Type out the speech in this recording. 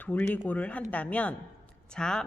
돌리고를 한다면, 자,